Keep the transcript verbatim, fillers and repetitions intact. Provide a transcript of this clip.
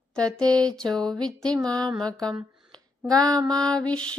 ततेजो विद्धि मामकं। गामाविश्य।